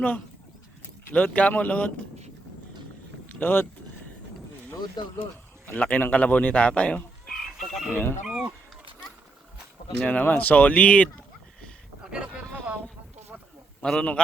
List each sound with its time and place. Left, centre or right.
1.1 s speech: centre
3.4 s speech: left
5.0 s speech: left
5.6 s speech: centre
7.6 s chicken: centre
7.9 s speech: left
8.3 s speech: centre
10.0 s speech: centre
12.1 s a sound: centre
13.8 s speech: centre